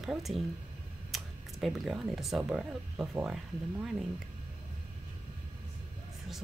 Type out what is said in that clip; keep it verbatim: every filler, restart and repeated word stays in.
Protein. 'Cause baby girl, I need to sober up before the morning. So.